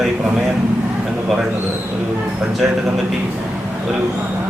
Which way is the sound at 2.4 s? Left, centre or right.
Centre.